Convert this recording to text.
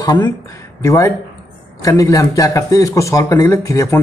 हम डिवाइड करने के लिए हम क्या करते हैं, इसको सॉल्व करने के लिए 3 अपॉन।